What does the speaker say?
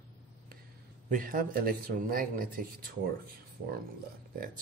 We have electromagnetic torque formula that